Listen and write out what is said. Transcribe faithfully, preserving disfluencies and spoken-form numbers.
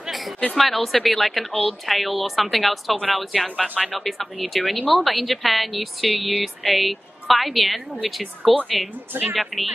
This might also be like an old tale or something I was told when I was young, but might not be something you do anymore. But in Japan, you used to use a five yen, which is go-en in Japanese.